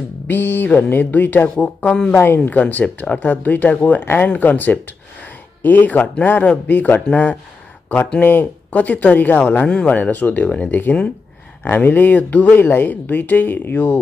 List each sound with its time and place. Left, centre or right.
0.3 s speech: left
2.1 s speech: left